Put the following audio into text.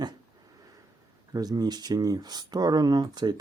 Розміщені в сторону. Цей.